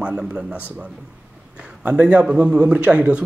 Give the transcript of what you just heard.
ብለን እናስባለን። አንደኛ በምርጫ ሂደቱ።